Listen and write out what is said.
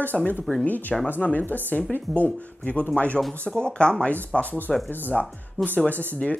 Orçamento permite, armazenamento é sempre bom, porque quanto mais jogos você colocar, mais espaço você vai precisar no seu SSD.